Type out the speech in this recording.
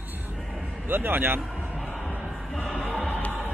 Rất nhỏ nhắn.